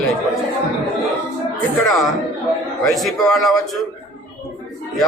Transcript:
అయిపోతుంది. ఇక్కడ వైసీపీ వాళ్ళు అవ్వచ్చు.